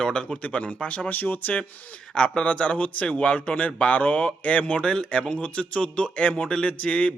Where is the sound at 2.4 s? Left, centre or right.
Left.